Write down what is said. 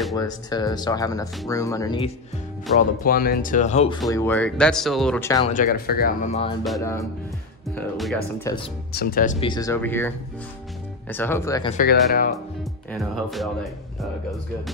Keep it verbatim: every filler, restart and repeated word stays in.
Was to so I have enough room underneath for all the plumbing to hopefully work. That's still a little challenge I gotta figure out in my mind, but um, uh, we got some test some test pieces over here, and so hopefully I can figure that out, and uh, hopefully all that uh, goes good.